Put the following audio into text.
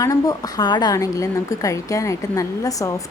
കാണുമ്പോൾ ഹാർഡാണെങ്കിലും നമുക്ക് കഴിക്കാനായിട്ട് നല്ല സോഫ്റ്റ്.